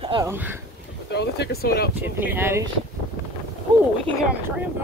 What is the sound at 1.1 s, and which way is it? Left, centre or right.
Speech, left.